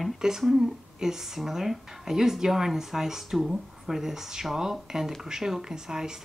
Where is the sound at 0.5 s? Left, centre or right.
Centre.